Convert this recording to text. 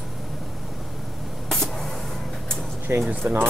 Changes the knob.